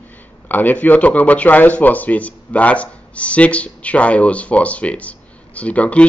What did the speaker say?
And if you're talking about triose phosphates, that's 6 triose phosphates. So the conclusion